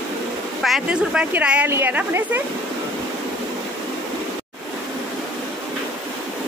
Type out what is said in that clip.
35 रुपये किराया लिया ना अपने से।